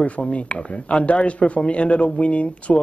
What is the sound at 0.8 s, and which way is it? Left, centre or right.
Speech, left.